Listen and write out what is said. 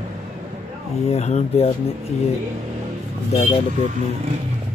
ये यहाँ पे आपने ये धागा लपेटना है।